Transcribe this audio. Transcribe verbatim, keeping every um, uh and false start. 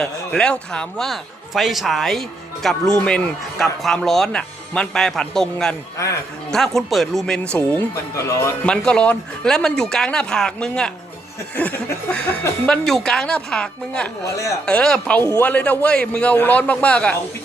แล้วถามว่าไฟฉายกับลูเมนกับความร้อนน่ะ มันแปรผันตรงกัน อ่า ถ้าคุณเปิดลูเมนสูง มันก็ร้อน มันก็ร้อน และมันอยู่กลางหน้าผากมึงอะ มันอยู่กลางหน้าผากมึงอะ หัวเลยอะ เออเผาหัวเลยนะเว้ย มึงเอาร้อนมากๆอะ ลองพิ